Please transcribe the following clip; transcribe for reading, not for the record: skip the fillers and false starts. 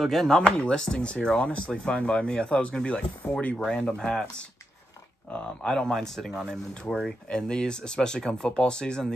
Again, not many listings here. Honestly, fine by me. I thought it was going to be like 40 random hats. I don't mind sitting on inventory. And these, especially come football season,